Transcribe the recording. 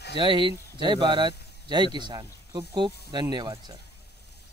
જય હિન્દ, જય ભારત, જય કિસાન. ખૂબ ખૂબ ધન્યવાદ સર.